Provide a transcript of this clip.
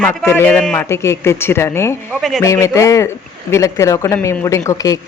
మాకు తెలియదన్నమాట కేక్ తెచ్చిరని. మేమైతే వీళ్ళకి తెలియకుండా మేము కూడా ఇంకో కేక్.